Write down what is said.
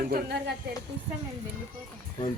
తొందరగా తెరిపిస్తే మేము వెళ్ళిపోతాం.